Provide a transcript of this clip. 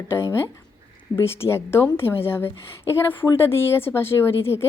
টাইমে বৃষ্টি একদম থেমে যাবে। এখানে ফুলটা দিয়ে গেছে পাশের বাড়ি থেকে।